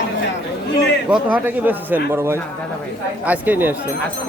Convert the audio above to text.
গত হাটে কি বেচেছেন বড় ভাই? আজকেই নিয়ে এসছেন।